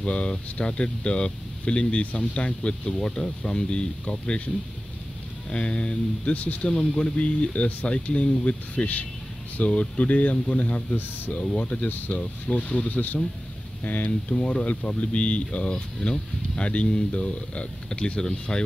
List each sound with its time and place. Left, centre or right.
0.0 s speech: left
5.5 s speech: left
6.3 s speech: left
10.3 s speech: left
14.3 s speech: centre